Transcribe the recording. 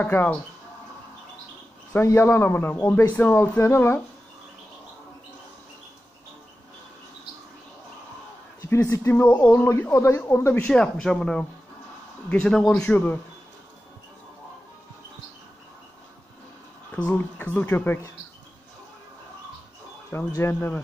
Çakal. Sen yalan amına. 15 sene 16 sene ne lan? Tipini siktiğimi oğlunu o da onda bir şey yapmış amına. Geçeden konuşuyordu. Kızıl kızıl köpek. Canı cehenneme.